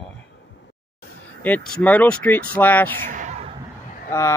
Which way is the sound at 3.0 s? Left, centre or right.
Right.